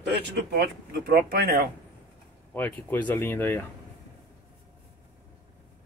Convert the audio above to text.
Touch do próprio painel. Olha que coisa linda aí, ó.